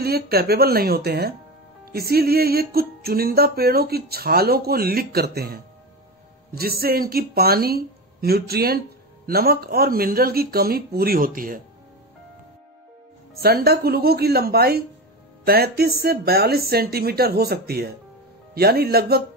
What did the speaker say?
लिए कैपेबल नहीं होते हैं, इसीलिए ये कुछ चुनिंदा पेड़ों की छालों को लिक करते हैं, जिससे इनकी पानी, न्यूट्रिएंट, नमक और मिनरल की कमी पूरी होती है। संडा कुलुगो की लंबाई 33 से 42 सेंटीमीटर हो सकती है, यानी लगभग।